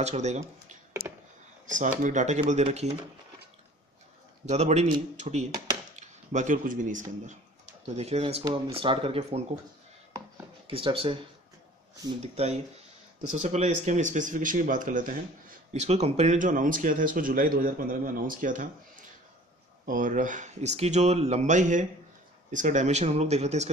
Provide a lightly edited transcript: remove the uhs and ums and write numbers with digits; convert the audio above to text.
कर देगा। साथ में एक डाटा केबल दे रखी है, ज़्यादा बड़ी नहीं है, छोटी है, बाकी और कुछ भी नहीं इसके अंदर। तो देख लेते हैं इसको हम स्टार्ट करके फ़ोन को किस टाइप से दिखता है ये। तो सबसे पहले इसके हम स्पेसिफिकेशन की बात कर लेते हैं। इसको कंपनी ने जो अनाउंस किया था, इसको जुलाई 2015 में अनाउंस किया था। और इसकी जो लंबाई है, इसका डायमेंशन हम लोग देख लेते हैं। इसका।